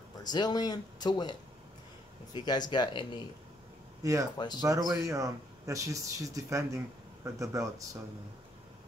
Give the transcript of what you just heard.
Brazilian to win. If you guys got any questions. By the way, yeah, she's defending the belt, so you know.